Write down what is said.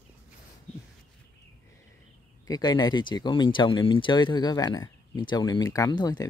Cái cây này thì chỉ có mình trồng để mình chơi thôi các bạn ạ. Mình trồng để mình cắm thôi, tại